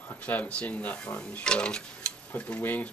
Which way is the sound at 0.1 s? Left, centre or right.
Left.